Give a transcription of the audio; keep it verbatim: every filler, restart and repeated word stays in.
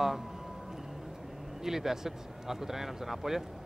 Ili deset, ako treniram za napolje.